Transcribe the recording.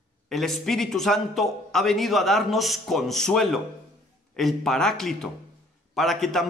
El Espíritu Santo ha venido a darnos consuelo, el Paráclito, para que también